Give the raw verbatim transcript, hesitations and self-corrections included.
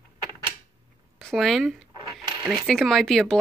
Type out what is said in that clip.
Plane, and I think it might be a black.